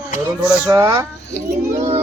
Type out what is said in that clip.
वरून थोडासा.